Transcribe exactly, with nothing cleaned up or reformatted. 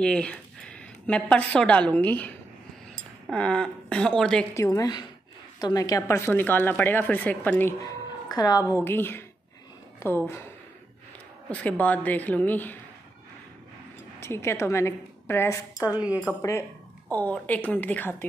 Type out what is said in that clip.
ये मैं परसों डालूँगी और देखती हूँ मैं, तो मैं क्या परसों निकालना पड़ेगा, फिर से एक पन्नी ख़राब होगी तो उसके बाद देख लूँगी। ठीक है, तो मैंने प्रेस कर लिए कपड़े और एक मिनट दिखाती हूँ।